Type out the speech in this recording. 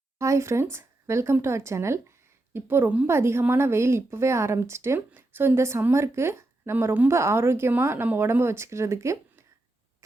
Hi friends, welcome to our channel. இப்போது ரொம்ப அதிகமான வெயில் இப்போவே ஆரம்பிச்சிட்டு, ஸோ இந்த சம்மருக்கு நம்ம ரொம்ப ஆரோக்கியமாக நம்ம உடம்ப வச்சுக்கிறதுக்கு.